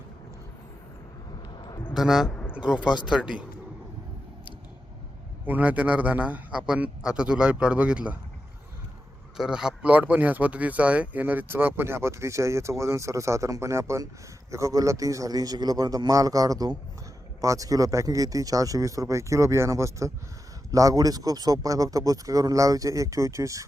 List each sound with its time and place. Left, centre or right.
1.5 s a sound: left
1.9 s speech: centre
2.3 s a sound: left
2.6 s a man's voice: centre
5.5 s a man's voice: centre
9.4 s a man's voice: centre; by 23.6 s right